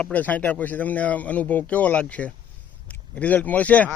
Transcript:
આપણે છાંટ્યા પછી તમને અનુભવ કેવો લાગશે? રિઝલ્ટ મળશે?